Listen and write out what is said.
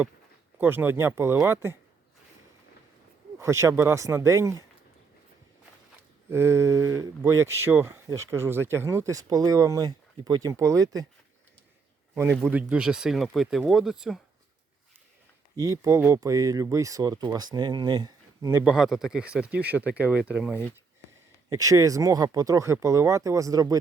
Кожного дня поливати, хоча б раз на день. Бо якщо, я ж кажу, затягнути з поливами і потім полити, вони будуть дуже сильно пити воду цю і полопає будь-який сорт у вас. Не багато таких сортів, що таке витримають. Якщо є змога потрохи поливати у вас, зробити.